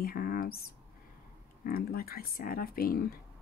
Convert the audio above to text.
Has. And like I said, I've been